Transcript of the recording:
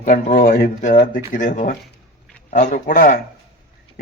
ಮುಖಂಡರು ದಿಕ್ಕಿದೆ ಅದು. ಆದರೂ ಕೂಡ.